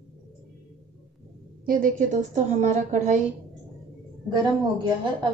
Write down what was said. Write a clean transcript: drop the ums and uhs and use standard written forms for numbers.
ये देखिए दोस्तों, हमारा कढ़ाई गरम हो गया है। अब